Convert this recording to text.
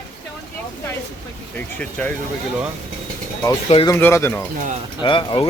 140 रुपये किलो. हा, पाऊस तर एकदम जोरात आहे ना. हा, अवघड.